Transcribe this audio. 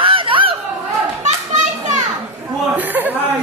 Mach weiter!